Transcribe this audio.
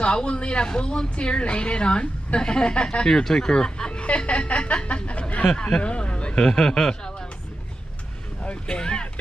So I will need a volunteer later on. Here, take her. No. Okay.